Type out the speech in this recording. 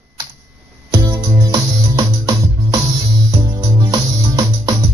(no speech)